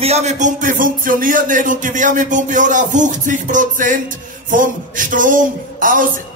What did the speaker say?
Wärmepumpe funktioniert nicht und die Wärmepumpe hat auch 50% vom Strom aus.